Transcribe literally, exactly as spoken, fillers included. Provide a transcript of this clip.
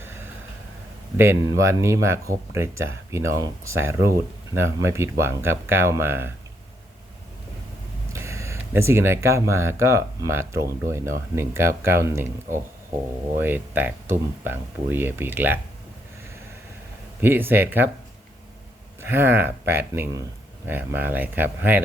เด่นวันนี้มาครบเลยจ้ะพี่น้องสายรูดนะไม่ผิดหวังครับเก้ามา ในสิ่งไหนเก้ามาก็มาตรงด้วยเนาะหนึ่งเก้าเก้าหนึ่งโอ้โห แตกตุ้มปังปุยไปอีกแล้ว พิเศษครับ ห้าแปดหนึ่ง มาอะไรครับให้